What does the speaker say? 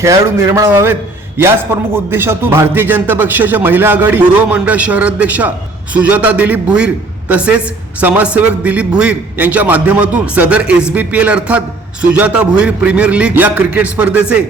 खेळाडू निर्माण व्हावेत याच प्रमुख उद्देशातून भारतीय जनता पक्षाच्या महिला आघाडी पूर्व मंडळ शहराध्यक्षा सुजाता दिलीप भोईर तसेच समाजसेवक दिलीप भोईर यांच्या माध्यमातून सदर SBPL अर्थात सुजाता भोईर प्रीमियर लीग या क्रिकेट स्पर्धेचे.